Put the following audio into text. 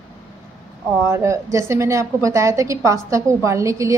और जैसे मैंने आपको बताया था कि पास्ता को उबालने के लिए